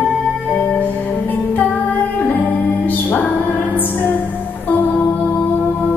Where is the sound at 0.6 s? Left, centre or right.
Left.